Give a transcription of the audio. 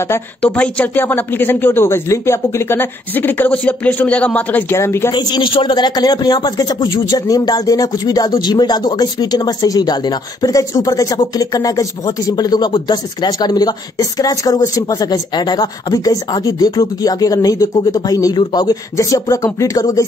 आता है। तो भाई चलते हैं अपन एप्लीकेशन की ओर। देखो गाइस लिंक पे आपको क्लिक करना है, जिसे क्लिक करोगे सीधा प्ले स्टोर में जाएगा, मात्र गाइस 11 MB का। गाइस इंस्टॉल वगैरह कर लेना। फिर यहाँ पर गाइस आपको यूजर नेम डाल देना, कुछ भी डाल दो, जीमेल डाल दो, अगर पेटीएम नंबर सही सही डाल देना। फिर गाइस ऊपर गाइस आपको क्लिक करना है। गाइस बहुत ही सिंपल है, देखो आपको 10 स्क्रैच कार्ड मिलेगा, स्क्रैच करोगे सिंपल सा गाइस ऐड आएगा। अभी गाइस आगे देख लो, क्योंकि आगे अगर नहीं देखोगे तो भाई नहीं लूट पाओगे। जैसे आप पूरा कंप्लीट करोगे।